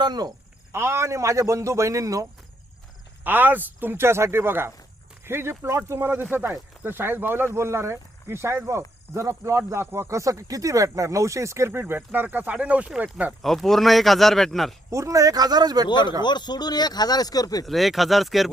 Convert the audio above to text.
मित्रांनो आणि माझ्या बंधू बहिणींनो, आज तुमच्यासाठी बघा, हे जे प्लॉट तुम्हाला दिसत आहे, तर शाहिद भाऊलाच बोलणार आहे की शाहिद भाऊ, जरा प्लॉट दाखवा. कसं किती भेटणार? 900 स्क्वेअर फीट भेटणार का 950 भेटणार? अहो, पूर्ण 1000 भेटणार. पूर्ण 1000च भेटणार का? रोड सोडून 1000 square feet. 1000 square.